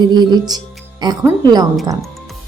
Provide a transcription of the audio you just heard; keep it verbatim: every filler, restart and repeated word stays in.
দিয়ে দিচ্ছি এখন লঙ্কা।